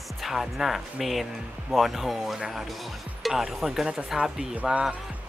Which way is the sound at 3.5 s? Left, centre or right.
Centre.